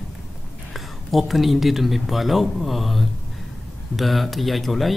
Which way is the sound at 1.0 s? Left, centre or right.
Centre.